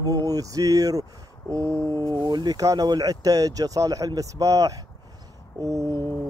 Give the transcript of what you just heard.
والزير واللي كانوا العتج صالح المسباح.